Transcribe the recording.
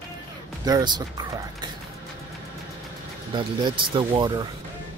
There's a crack that lets the water.